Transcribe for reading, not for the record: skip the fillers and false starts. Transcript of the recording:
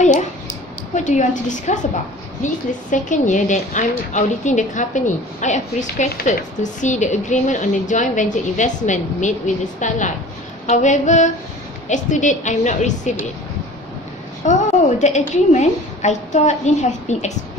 Oh yeah, what do you want to discuss about? This is the second year that I'm auditing the company. I have requested to see the agreement on the joint venture investment made with the Starlight. However, as to date, I have not received it. Oh, that agreement? I thought it has been